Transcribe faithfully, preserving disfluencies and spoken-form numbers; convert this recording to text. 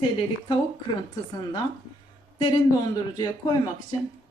T L'lik tavuk kırıntısından derin dondurucuya koymak için.